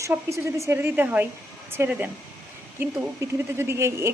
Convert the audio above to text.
সব কিছু যদি ছেড়ে দিতে হয় ছেড়ে দেন, কিন্তু পৃথিবীতে যদি এই